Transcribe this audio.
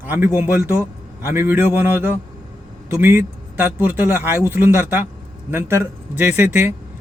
आम्ही बोंबलतो, आम्ही व्हिडिओ बनवतो, तुम्ही तात्पुरतं हाय उचलून धरता, नंतर जैसे थे.